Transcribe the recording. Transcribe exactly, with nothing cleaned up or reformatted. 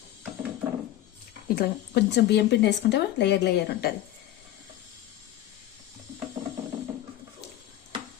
ఇట్లా కొంచెం బియ్యం పిండి వేసుకుంటే లేయర్ లేయర్ ఉంటుంది.